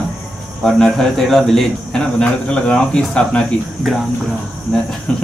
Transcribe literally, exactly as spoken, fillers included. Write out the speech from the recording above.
और नरहरतेड़ा विलेज है ना, नरहरतेड़ा गांव की स्थापना की। ग्राम ग्राम।